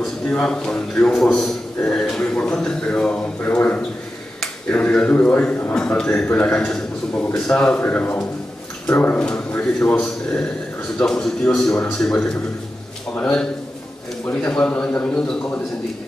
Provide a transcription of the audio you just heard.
Positiva, con triunfos muy importantes, pero bueno, era un rival duro hoy, además aparte después la cancha se puso un poco pesada, pero bueno, como dijiste vos, resultados positivos y bueno, sí, por este camino. Juan Manuel, volviste a jugar 90 minutos, ¿cómo te sentiste?